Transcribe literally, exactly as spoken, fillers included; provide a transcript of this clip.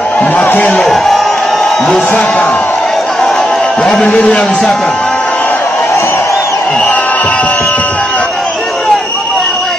Makelo, Lusaka. Wapi ndugu ya Lusaka?